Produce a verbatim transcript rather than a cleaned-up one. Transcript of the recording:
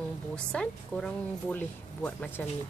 Bosan, korang boleh buat macam ni.